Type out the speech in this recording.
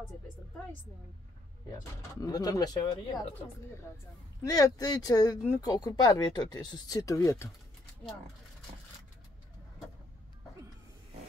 Brauciet pēc tam taisni un Jā. Nu, tad mēs jau arī iebraucam. Jā, tad mēs arī iebraucam. Nu, jā, teica, nu, kaut kur pārvietoties uz citu vietu. Jā.